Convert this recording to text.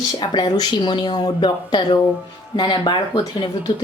આપણા ઋષિ મુનિઓ, ડૉક્ટરો, નાના બાળકો થઈને વૃદ્ધો.